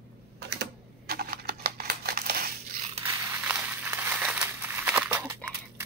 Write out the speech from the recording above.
Go back.